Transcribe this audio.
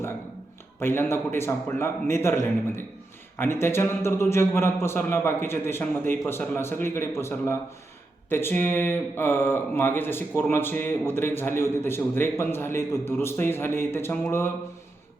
लागला. पहिल्यांदा कुठे सापडला? नेदरलँडमध्ये. आणि त्याच्यानंतर तो जगभरात पसरला, बाकीच्या देशांमध्येही पसरला, सगळीकडे पसरला. त्याचे मागे जसे कोरोनाचे उद्रेक झाले होते तसे उद्रेक पण झाले, तो दुरुस्तही झाले. त्याच्यामुळं.